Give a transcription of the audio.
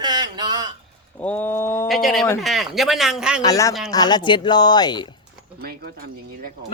ฮ้างเนาะ โอ้ เฮ็ดจังได๋มันฮ้าง อย่ามานั่งทางนี้ อันละ 700 ไม่ก็ทำอย่างนี้แหละของ